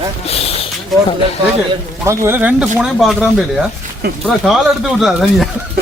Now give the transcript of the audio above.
உனக்கு வேலை ரெண்டு போனையும் பாக்குறான் இல்லையா? அப்புறம் கால் எடுத்து விட்றா தனியா.